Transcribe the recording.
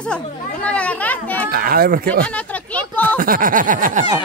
No la agarraste. A ver, ¿por qué? Es nuestro equipo.